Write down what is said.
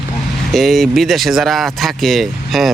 এই বিদেশে যারা থাকে, হ্যাঁ।